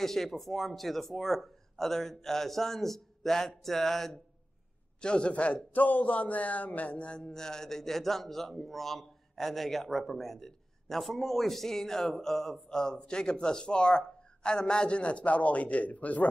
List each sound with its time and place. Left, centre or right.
0.0 s speech: centre
5.0 s a man's voice: left